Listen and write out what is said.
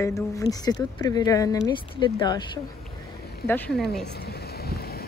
Иду в институт, проверяю, на месте ли Даша. Даша на месте.